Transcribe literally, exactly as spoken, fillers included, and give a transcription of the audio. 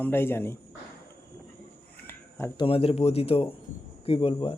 আমরাই জানি। আর তোমাদের বৌদি তো কী বলবো আর।